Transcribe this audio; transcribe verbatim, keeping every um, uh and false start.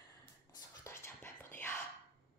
Nasıl kurtaracağım ben bunu ya?